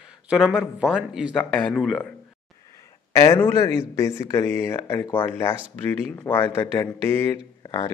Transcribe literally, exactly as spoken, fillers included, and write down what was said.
So number one is the annular. Annular is basically require less breeding, while the dentate uh,